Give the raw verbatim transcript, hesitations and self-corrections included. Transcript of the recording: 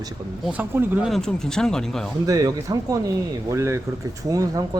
곳이거든요. 어, 상권이 그러면은 좀 괜찮은 거 아닌가요? 근데 여기 상권이 원래 그렇게 좋은 상권.